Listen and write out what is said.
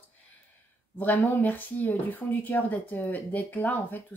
Vraiment, merci du fond du cœur d'être là, en fait, tout